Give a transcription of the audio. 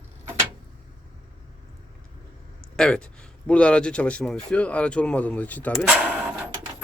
Evet. Burada aracı çalıştırmamı istiyor. Araç olmadığımız için tabi.